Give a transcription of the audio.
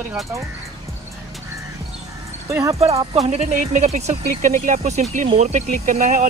दिखाता हूँ। तो यहाँ पर आपको 108 मेगापिक्सल क्लिक करने के लिए आपको सिंपली मोर पे क्लिक करना है और